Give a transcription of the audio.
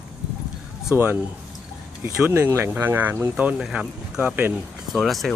ส่วน อีกชุดหนึ่งแหล่งพลังงานเบื้องต้นนะครับ ก็เป็นโซลาร์เซลล์